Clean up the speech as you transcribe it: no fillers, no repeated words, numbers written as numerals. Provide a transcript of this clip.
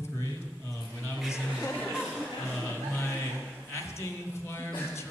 Grade, when I was in my acting choir with